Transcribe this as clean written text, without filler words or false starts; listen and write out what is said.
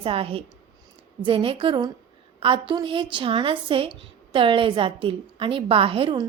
आहे, जेणेकरून आतून हे छान असे तळले जातील आणि बाहेरून.